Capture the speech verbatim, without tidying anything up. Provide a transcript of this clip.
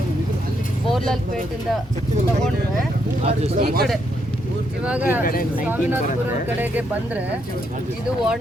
ಬೋರ್ಲಾಲ್ ಪೇಟಿಂದ ತಗೊಂಡ್ರೆ ಈ ಕಡೆ ಇವಾಗ ಸ್ವಾಮಿನಾಥಪುರಂ ಕಡೆಗೆ ಬಂದರೆ ಇದು ವಾರ್ಡ್.